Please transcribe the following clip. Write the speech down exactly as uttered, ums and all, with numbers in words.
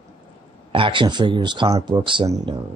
Action figures, comic books, and, you know,